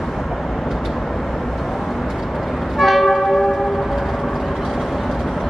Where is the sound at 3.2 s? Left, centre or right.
Centre.